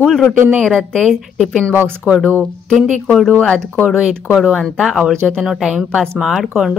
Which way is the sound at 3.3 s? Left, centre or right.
Left.